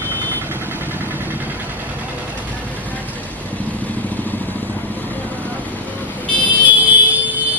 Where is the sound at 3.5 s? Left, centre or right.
Centre.